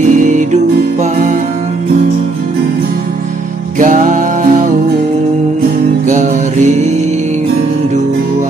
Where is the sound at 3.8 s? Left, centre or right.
Right.